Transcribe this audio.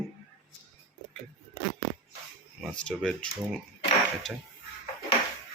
Master bedroom এটা।